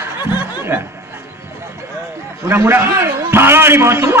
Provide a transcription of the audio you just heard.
Ya. Mudah-mudahan tolol di bawah tua.